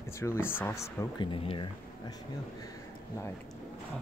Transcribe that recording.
It's really soft-spoken in here. I feel like.